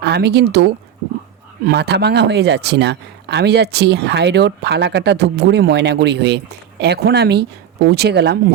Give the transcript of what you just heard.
আমি কিন্তু মাথাভাঙা হয়ে যাচ্ছি না, আমি যাচ্ছি হাই রোড, ফালাকাটা, ধূপগুড়ি, ময়নাগুড়ি হয়ে। এখন আমি পৌঁছে গেলাম।